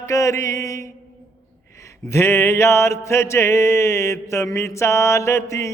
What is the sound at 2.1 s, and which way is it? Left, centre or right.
Mantra, left.